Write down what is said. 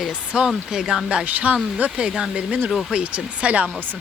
Son peygamber, şanlı peygamberimin ruhu için selam olsun.